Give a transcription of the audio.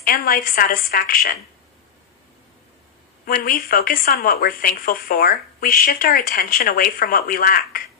and life satisfaction. When we focus on what we're thankful for, we shift our attention away from what we lack.